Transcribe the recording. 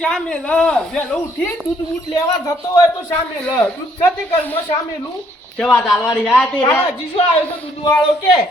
શામેલ વહેલો ઉઠી દૂધ બૂટ લેવા જતો હોય તો શામેલ દૂધ નથી ઘરમાં શામેલું. સેવા ચાલવાની હે તે. તારા હજી શું આવ્યો છે દૂધ વાળો કે?